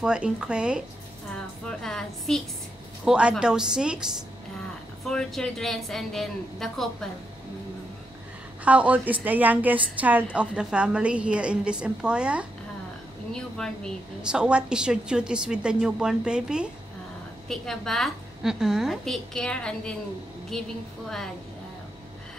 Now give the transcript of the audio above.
In Kuwait? For six. Who are those six? Four children and then the couple. How old is the youngest child of the family here in this employer? Newborn baby. So what is your duties with the newborn baby? Take a bath, take care, and then giving food.